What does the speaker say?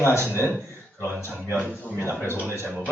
하시는 그런 장면입니다. 그래서 오늘 제목은